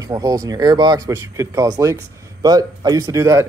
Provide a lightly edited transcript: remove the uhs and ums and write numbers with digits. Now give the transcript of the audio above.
More holes in your airbox, which could cause leaks. But I used to do that.